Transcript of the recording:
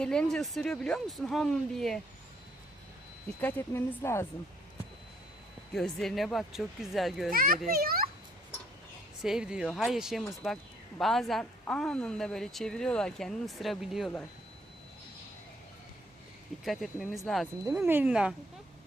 Sinirlenince ısırıyor biliyor musun? Ham diye. Dikkat etmemiz lazım. Gözlerine bak, çok güzel gözleri. Ne yapıyor? Sev diyor. Hayır Şemus, bak bazen anında böyle çeviriyorlar kendini, ısırabiliyorlar. Dikkat etmemiz lazım değil mi Melina?